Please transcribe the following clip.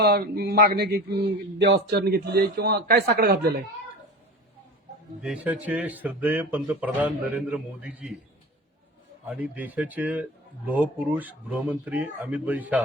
मागणी देवाचरणी घेतलेली आहे किंवा काय साकडं घातलेलं आहे? देशाचे श्रद्धेय पंतप्रधान नरेंद्र मोदीजी आणि देशाचे लोहपुरुष गृहमंत्री अमितभाई शाह.